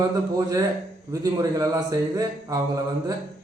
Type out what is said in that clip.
வந்து பூஜை விதிமுறைகளெல்லாம் செய்து அவங்கள வந்து.